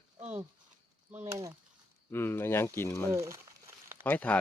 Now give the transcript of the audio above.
เออ มึงแน่น่ะ มันยังกินมัน เออ หอยทาก